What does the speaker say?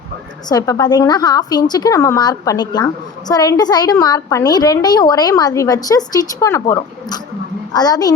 So இப்போ பார்த்தீங்கன்னா half இன்ச்சுக்கு நம்ம மார்க் பண்ணிக்கலாம். ஸோ ரெண்டு சைடும் மார்க் பண்ணி ரெண்டையும் ஒரே மாதிரி வச்சு ஸ்டிச் பண்ண போகிறோம். அதாவது.